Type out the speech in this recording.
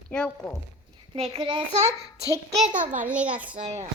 요거. 네, 그래서 제게 더 멀리 갔어요.